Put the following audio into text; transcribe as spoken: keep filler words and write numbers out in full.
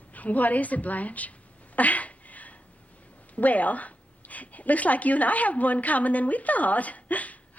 What is it, Blanche? Uh, well, it looks like you and I have more in common than we thought.